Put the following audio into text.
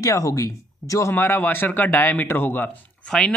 क्या होगी, जो हमारा वाशर का डायमीटर होगा। फाइनल।